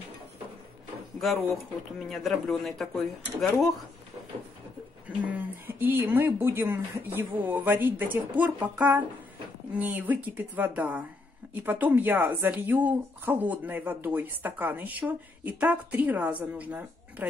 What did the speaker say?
Горох. Вот у меня дробленый такой горох. И мы будем его варить до тех пор, пока не выкипит вода. И потом я залью холодной водой стакан еще. И так 3 раза нужно.